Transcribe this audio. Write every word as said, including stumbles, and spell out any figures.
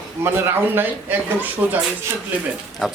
মানে রাউন্ড নাই, একদম সোজা স্ট্রেট লেভেল। আচ্ছা।